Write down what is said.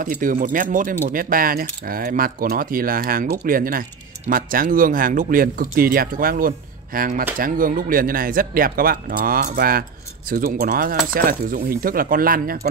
Thì từ 1m1 đến 1m3 nhá. Đấy, mặt của nó thì là hàng đúc liền như này, mặt tráng gương hàng đúc liền cực kỳ đẹp cho các bác luôn. Hàng mặt tráng gương đúc liền như này rất đẹp các bạn. Đó, và sử dụng của nó sẽ là sử dụng hình thức là con lăn nhá. Con.